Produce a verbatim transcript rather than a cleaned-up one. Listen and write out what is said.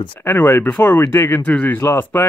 Anyway, before we dig into these last packs,